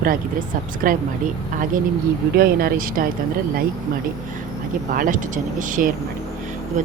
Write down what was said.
ಆಗಿದ್ದರೆ ಸಬ್ಸ್ಕ್ರೈಬ್ ಮಾಡಿ. ಹಾಗೆ ನಿಮ್ಗೆ ಈ ವಿಡಿಯೋ ಏನಾರು ಇಷ್ಟ ಆಯಿತು ಅಂದರೆ ಲೈಕ್ ಮಾಡಿ, ಹಾಗೆ ಭಾಳಷ್ಟು ಜನಕ್ಕೆ ಶೇರ್ ಮಾಡಿ. ಇವತ್ತು.